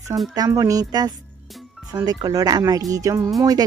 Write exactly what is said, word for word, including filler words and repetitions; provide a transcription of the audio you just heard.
Son tan bonitas, son de color amarillo, muy